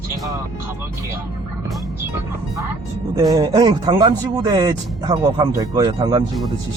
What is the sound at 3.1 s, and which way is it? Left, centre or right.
Speech, centre.